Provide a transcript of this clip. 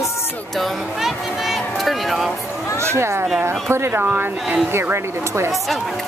This is so dumb. Turn it off. Shut up. Put it on and get ready to twist. Oh my God.